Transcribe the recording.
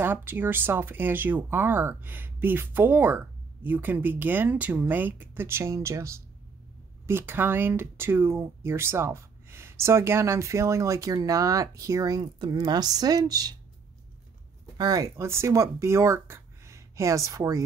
Accept yourself as you are before you can begin to make the changes. Be kind to yourself. So again, I'm feeling like you're not hearing the message. All right, let's see what Bjork has for you.